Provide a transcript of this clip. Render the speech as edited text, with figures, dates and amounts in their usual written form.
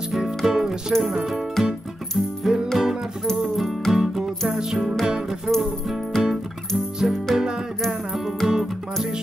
Σκεφτώ εσένα, θέλω να έρθω κοντά σου να βρεθώ. Σε πέλαγα να βγω μαζί.